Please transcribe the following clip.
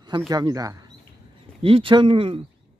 함께합니다.